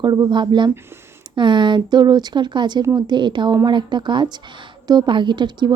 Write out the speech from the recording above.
করব ভাবলাম। তো রোজকার কাজের মধ্যে এটাও আমার একটা কাজ। তো পাখিটার কী।